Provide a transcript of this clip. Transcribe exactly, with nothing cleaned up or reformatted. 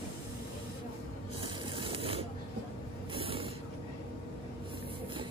(no speech)